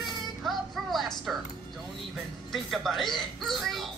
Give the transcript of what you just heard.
Big hug from Lester. Don't even think about it. See?